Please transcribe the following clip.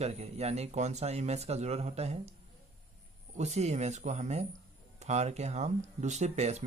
करके, यानी कौन सा इमेज का ज़रूरत होता है उसी इमेज को हमें फाड़ के हम दूसरे पेज में।